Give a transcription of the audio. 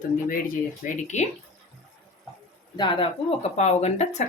వేడికి దాదాపు ఒక పావు గంట.